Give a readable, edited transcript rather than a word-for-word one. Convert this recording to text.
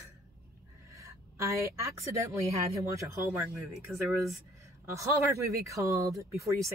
I accidentally had him watch a Hallmark movie because there was a Hallmark movie called Before You Say